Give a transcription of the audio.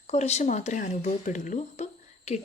കുറച്ച് മാത്രമേ അനുഭവപ്പെടുള്ളൂ. അപ്പം.